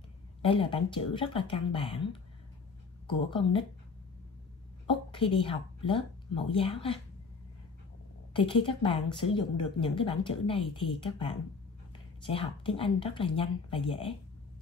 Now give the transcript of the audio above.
Đây là bảng chữ rất là căn bản của con nít Úc khi đi học lớp mẫu giáo ha. Thì khi các bạn sử dụng được những cái bảng chữ này thì các bạn sẽ học tiếng Anh rất là nhanh và dễ.